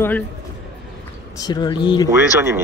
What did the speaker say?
7월 2일 우회전입니다.